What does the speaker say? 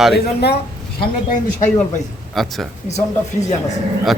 এই জন্য সামনেটা কিন্তু শাহিওয়াল পাইছি। আচ্ছা। পিছনটা ফ্রিজিয়ান আছে।